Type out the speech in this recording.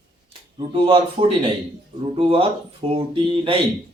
Root over 49, root over 49।